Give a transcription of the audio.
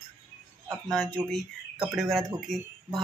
अपना जो भी कपड़े वगैरह धो के बाहर।